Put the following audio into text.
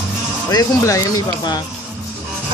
Hoy es cumpleaños de mi papá.